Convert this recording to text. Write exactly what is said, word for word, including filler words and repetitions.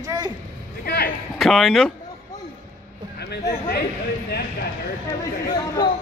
Kinda. I mean, they, they, that got hurt.